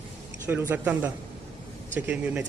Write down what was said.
Şöyle uzaktan da çekelim görün.